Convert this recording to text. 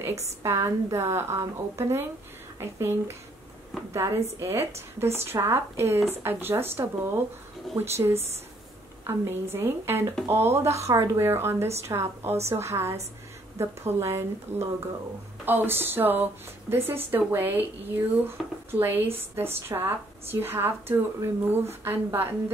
Expand the opening. I think that is it. The strap is adjustable, which is amazing, and all the hardware on the strap also has the Polène logo. Also, this is the way you place the strap. So you have to remove, unbutton.